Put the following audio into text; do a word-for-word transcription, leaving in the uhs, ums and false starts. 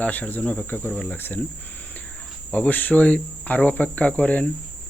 আসার জন্য অপেক্ষা করবার লাগছেন। অবশ্যই আরও অপেক্ষা করেন।